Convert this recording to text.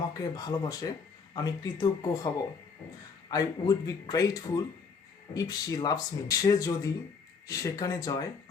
আমাকে ভালোবাসে, আমি কৃতজ্ঞ হব। I would be grateful if she loves me. সে যদি সেখানে যায়।